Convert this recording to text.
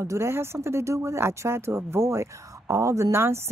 Do that have something to do with it? I tried to avoid all the nonsense.